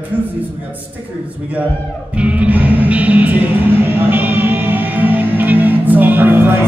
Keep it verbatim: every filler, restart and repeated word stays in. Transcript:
Koozies, we got stickers, we got tape. I don't know. It's all very pricey.